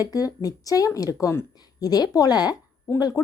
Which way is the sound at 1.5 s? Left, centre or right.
Left.